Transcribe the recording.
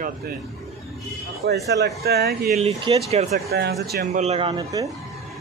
लगाते हैं। आपको ऐसा लगता है कि ये लीकेज कर सकता है यहाँ से चैम्बर लगाने पे।